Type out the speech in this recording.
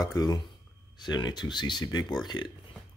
72cc big bore kit.